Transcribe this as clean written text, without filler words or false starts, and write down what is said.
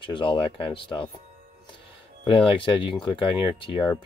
All that kind of stuff. But then, like I said, you can click on your TRP.